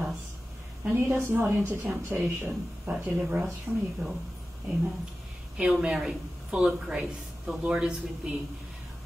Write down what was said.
Us. And lead us not into temptation, but deliver us from evil. Amen. Hail Mary, full of grace, the Lord is with thee.